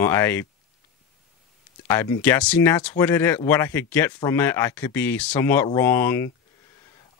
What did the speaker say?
I'm guessing that's what it is, what I could get from it. I could be somewhat wrong.